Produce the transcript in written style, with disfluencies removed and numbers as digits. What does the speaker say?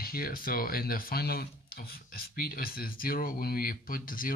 Here, so in the final of speed is 0. When we put 0.